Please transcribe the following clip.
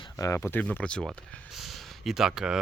Потрібно працювати. І так,